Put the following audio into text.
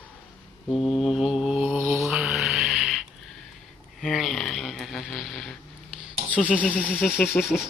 Su.